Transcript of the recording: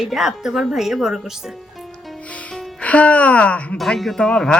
এই ডাব তোমার ভাইয়া বড় করছে। হ্যাঁ, ভাগ্য তো আমার।